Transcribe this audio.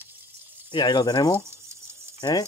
Y ahí lo tenemos, ¿eh?